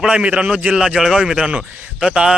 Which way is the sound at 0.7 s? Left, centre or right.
Centre.